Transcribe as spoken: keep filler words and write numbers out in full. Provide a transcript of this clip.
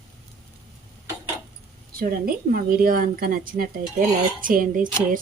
చూడండి, మా వీడియో కనుక నచ్చినట్టయితే లైక్ చేయండి, షేర్.